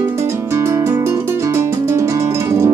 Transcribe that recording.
(no speech)